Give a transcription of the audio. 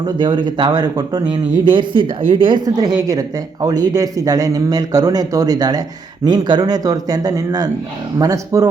ದೇವರಿಗೆ ತಾವರೆ ಕೊಟ್ಟು ನೀನು ಈಡೇರಿಸಿದ್ರೆ ಹೇಗಿರುತ್ತೆ? ಅವಳು ಈಡೇರಿಸಿದ್ದಾಳೆ, ನಿಮ್ಮ ಮೇಲೆ ಕರುಣೆ ತೋರಿದ್ದಾಳೆ, ನೀನು ಕರುಣೆ ತೋರಿಸ್ತೆ ಅಂತ ನಿನ್ನ ಮನಸ್ಪೂರ್ವಕ.